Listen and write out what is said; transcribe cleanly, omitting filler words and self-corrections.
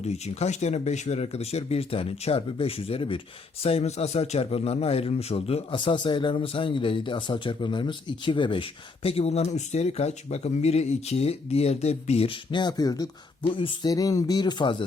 Için kaç tane 5 var arkadaşlar? Bir tane, çarpı 5 üzeri 1. Sayımız asal çarpanlarına ayrılmış oldu. Asal sayılarımız hangileriydi? Asal çarpanlarımız 2 ve 5. Peki bunların üstleri kaç? Bakın biri 2, diğeri de 1. Ne yapıyorduk? Bu üstlerin bir fazlası.